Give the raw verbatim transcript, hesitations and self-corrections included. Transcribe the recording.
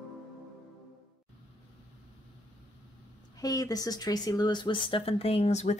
Hey, this is Tracy Lewis with Stuff and Things with